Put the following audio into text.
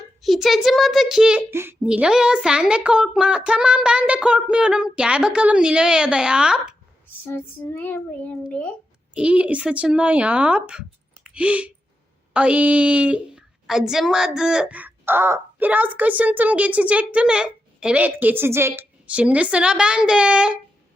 Hiç acımadı ki. Niloya sen de korkma. Tamam, ben de korkmuyorum. Gel bakalım Niloya da yap. Saçını yapayım bir. İyi, saçından yap. Ay, acımadı. Aa, biraz kaşıntım geçecek değil mi? Evet, geçecek. Şimdi sıra bende.